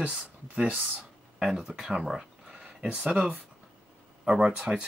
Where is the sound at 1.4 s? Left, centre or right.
Centre.